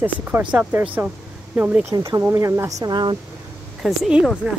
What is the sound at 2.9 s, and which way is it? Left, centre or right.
Speech, right.